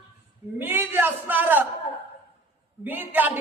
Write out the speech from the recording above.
मी जे असणार, मी त्या.